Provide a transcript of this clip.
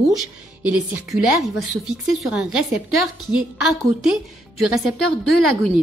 Rouge, il est circulaire, il va se fixer sur un récepteur qui est à côté du récepteur de l'agoniste.